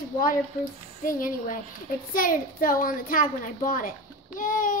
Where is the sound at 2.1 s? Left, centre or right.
Left.